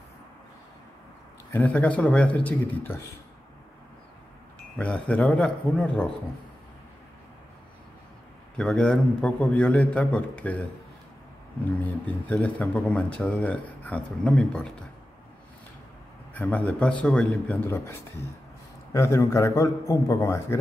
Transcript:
En este caso los voy a hacer chiquititos. Voy a hacer ahora uno rojo, que va a quedar un poco violeta porque mi pincel está un poco manchado de azul, no me importa. Además, de paso voy limpiando la pastilla. Voy a hacer un caracol un poco más grande.